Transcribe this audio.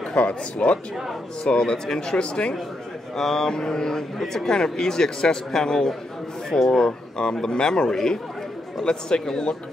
Card slot, so that's interesting. It's a kind of easy access panel for the memory. But let's take a look.